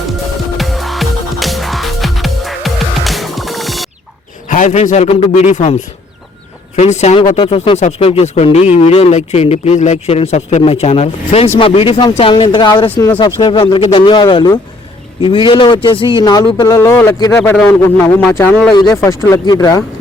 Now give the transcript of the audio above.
Hi friends, welcome to BD Farms. Friends, channel కొత్త చూస్తున్నా subscribe చేసుకోండి. ఈ వీడియోని లైక్ చేయండి. Please like, share and subscribe my channel. Friends, మా బీడీ ఫార్మ్స్ ఛానల్ ఇంతగా ఆదరిస్తున్న సబ్స్క్రైబర్ అందరికీ ధన్యవాదాలు. ఈ వీడియోలో వచ్చేసి ఈ నాలుగు పిల్లల్లో లక్కీ డ్రా పెడదాం అనుకుంటున్నాము. మా ఛానల్లో ఇదే first lucky draw.